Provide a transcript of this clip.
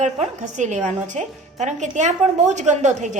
પણ ઘસી લેવાનો છે, કારણ કે ત્યાં પણ બહુ જ ગંદો થઈ જાય.